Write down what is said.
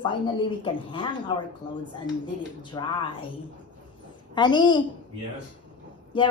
Finally, we can hang our clothes and let it dry. Honey? Yes?